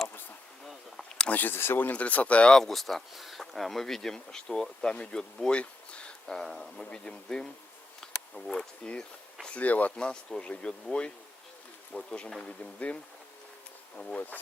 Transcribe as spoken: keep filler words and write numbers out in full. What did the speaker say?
Августа. Значит, сегодня тридцатое августа. Э, Мы видим, что там идет бой. Э, Мы видим дым. Вот. И слева от нас тоже идет бой. Вот тоже мы видим дым. Вот.